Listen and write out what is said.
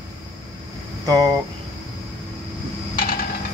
तो।